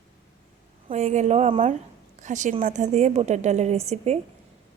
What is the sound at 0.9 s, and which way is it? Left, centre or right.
A woman's voice, right.